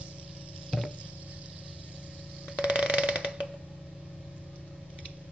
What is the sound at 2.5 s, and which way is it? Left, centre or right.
Mechanisms, right.